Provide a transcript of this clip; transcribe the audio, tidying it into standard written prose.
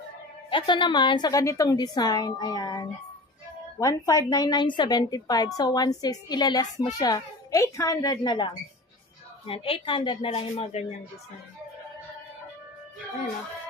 Ito naman, sa ganitong design, ayan. 1599.75. So, 16, ile-less mo siya. 800 na lang. Ayan, 800 na lang yung mga ganyang design. Ayan, oh.